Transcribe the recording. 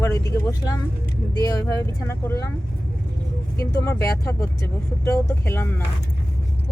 আবার ওইদিকে বসলাম, দিয়ে ওইভাবে বিছানা করলাম, কিন্তু আমার ব্যথা করছে, ওষুধটাও তো খেলাম না।